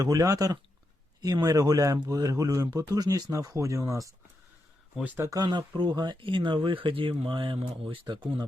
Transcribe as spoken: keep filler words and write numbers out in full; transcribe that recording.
Регулятор. І ми регуляємо, регулюємо потужність. На вході у нас ось така напруга, і на виході маємо ось таку напругу.